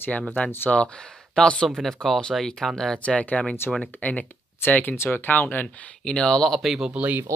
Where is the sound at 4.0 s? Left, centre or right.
Left.